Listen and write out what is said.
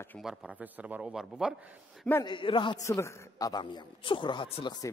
Həkim var, professor var, o var, bu var. Mən rahatçılıq adamıyam. Çox rahatçılıq sevirəm.